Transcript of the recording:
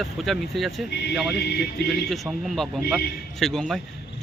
সোজা মিশে যাচ্ছে আমাদের যে ত্রিবেণীর যে সঙ্গম বা গঙ্গা, সেই গঙ্গায়।